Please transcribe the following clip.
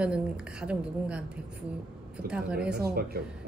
가족 누군가한테 부탁을 해서 할 수밖에 없고.